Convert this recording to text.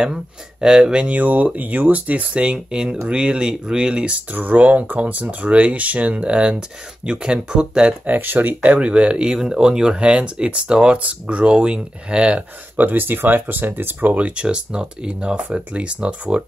When you use this thing in really, really strong concentration, and you can put that actually everywhere, even on your hands, it starts growing hair. But with the 5% it's probably just not enough, at least not for